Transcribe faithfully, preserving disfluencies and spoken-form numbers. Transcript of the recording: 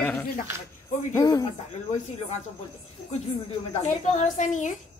वो वीडियो मत डालो, वैसे लोग सब बोलते कुछ भी वीडियो में डाल। मेरे को भरोसा नहीं है।